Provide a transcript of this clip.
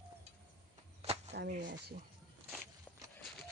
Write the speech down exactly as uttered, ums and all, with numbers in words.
আমি নিয়ে আসি।